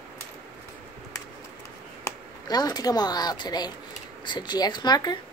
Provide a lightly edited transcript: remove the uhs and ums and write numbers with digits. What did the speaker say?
I'm gonna take them all out today. So GX marker.